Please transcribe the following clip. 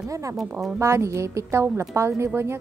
ងណាបងប្អូន។ បើនិយាយពីតូងល្ពៅនេះវិញ